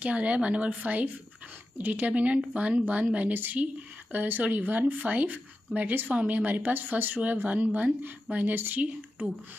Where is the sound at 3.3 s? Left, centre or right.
Right.